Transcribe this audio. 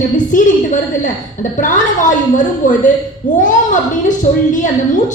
அப்படி சீறிக்கிட்டு வருது இல்ல, அந்த பிராணவாயு வரும்பொழுது ஓம் அப்படின்னு சொல்லி அந்த மூச்சு.